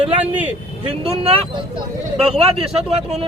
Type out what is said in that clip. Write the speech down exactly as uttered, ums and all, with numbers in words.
महिलांनी हिंदूंना भगवा देशत्वात म्हणून.